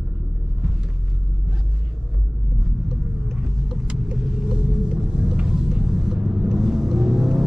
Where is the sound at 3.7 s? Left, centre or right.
Centre.